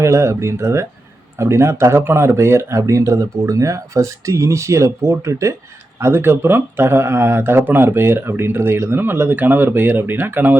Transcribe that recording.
அப்படின்னா தகப்பனார் பெயர் அப்படின்றத போடுங்க. ஃபஸ்ட்டு இனிஷியலை போட்டுட்டு அதுக்கப்புறம் தகப்பனார் பெயர் அப்படின்றத எழுதணும். அல்லது கணவர் பெயர் அப்படின்னா கணவர்.